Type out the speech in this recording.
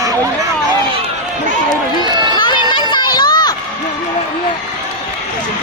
มาวินมั่นใจลูก